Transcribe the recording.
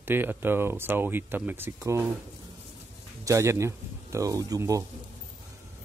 Atau sawo hitam Meksiko Giant ya, atau jumbo.